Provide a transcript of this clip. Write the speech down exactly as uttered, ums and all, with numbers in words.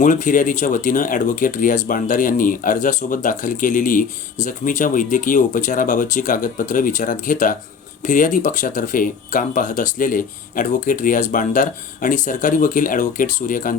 मूळ फिर्यादीच्या वतीनं ॲडव्होकेट रियाज बाणदार यांनी अर्जासोबत दाखल केलेली जखमीच्या वैद्यकीय उपचाराबाबतची कागदपत्र विचारात घेता फिर्यादी पक्षातर्फे काम पाहत असलेले ॲडव्होकेट रियाज बाणदार आणि सरकारी वकील ॲडव्होकेट सूर्यकांत.